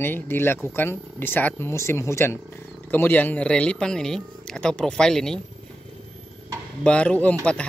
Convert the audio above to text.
Ini dilakukan di saat musim hujan. Kemudian reliefan ini atau profil ini baru 4